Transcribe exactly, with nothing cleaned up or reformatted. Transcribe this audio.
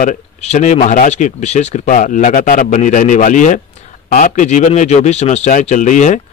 पर शनि महाराज की विशेष कृपा लगातार अब बनी रहने वाली है। आपके जीवन में जो भी समस्याएं चल रही है।